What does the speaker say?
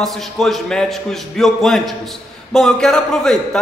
Nossos cosméticos bioquânticos. Bom, eu quero aproveitar